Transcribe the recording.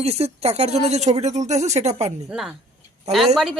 কিস্তির টাকার জন্য যে ছবিটা তুলতে এসে সেটা পাননি? না। তাহলে? একবারই।